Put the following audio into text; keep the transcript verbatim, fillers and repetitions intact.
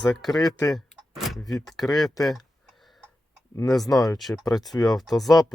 Закрити, відкрити. Не знаю, чи працює автозапуск.